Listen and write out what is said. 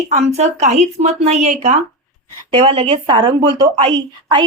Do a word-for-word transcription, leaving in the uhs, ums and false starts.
आमचं काहीच मत नाहीये का? तेव्हा लगेच सारंग बोलतो, आई आई.